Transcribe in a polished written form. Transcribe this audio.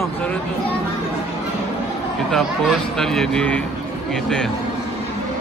Seru tuh. Kita post tadi jadi gitu ya.